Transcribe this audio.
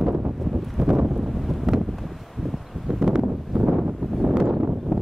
(no speech)